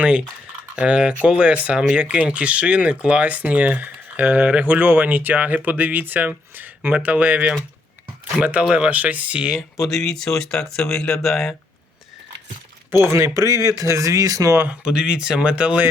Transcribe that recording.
Колеса, м'якенькі шини, класні, регульовані тяги, подивіться, металеві. Металеве шасі, подивіться, ось так це виглядає. Повний привід, звісно, подивіться, металеві.